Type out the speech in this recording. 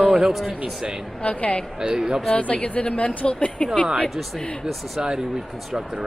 No, it helps keep me sane. Okay. It helps I was like, is it a mental thing? No, I just think this society we've constructed.